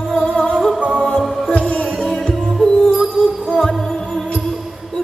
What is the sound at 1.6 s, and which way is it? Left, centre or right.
Music, left.